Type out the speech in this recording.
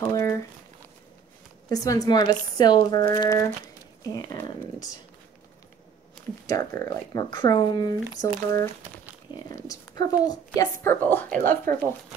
Color. This one's more of a silver and darker, like more chrome, silver, and purple. Yes, purple. I love purple.